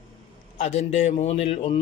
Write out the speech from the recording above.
അതിന്റെ 1/3.